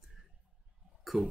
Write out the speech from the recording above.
Cool.